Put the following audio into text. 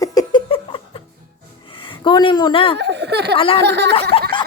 Kunin mo na. Ala, ano na.